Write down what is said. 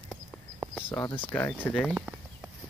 Saw this guy today.